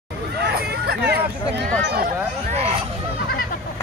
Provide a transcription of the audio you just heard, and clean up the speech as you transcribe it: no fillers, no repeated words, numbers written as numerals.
You don't have to think you got silver.